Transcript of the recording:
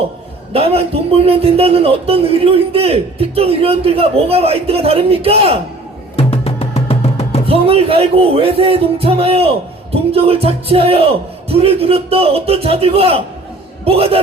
나만 돈 벌면 된다는 어떤 의료인들, 특정 의료인들과 뭐가 마인드가 다릅니까? 성을 갈고 외세에 동참하여 동족을 착취하여 부를 누렸던 어떤 자들과 뭐가